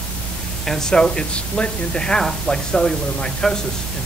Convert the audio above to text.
And so it's split into half like cellular mitosis in